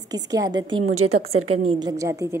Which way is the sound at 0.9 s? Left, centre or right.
Right.